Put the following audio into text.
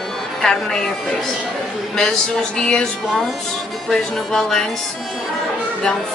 Carne nem é peixe. Mas os dias bons, depois no balanço, dão.